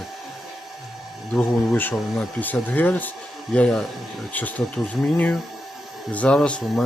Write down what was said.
Двигун вийшов на 50 Гц, я частоту змінюю. І зараз у мене.